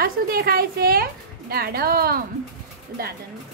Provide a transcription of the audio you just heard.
આ શું દેખાય છે? દાડમ. દાડમ.